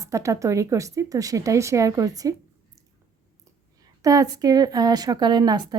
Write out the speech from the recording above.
নাস্তাটা তৈরি করছি, তো সেটাই শেয়ার করছি। তা আজকের সকালের নাস্তা।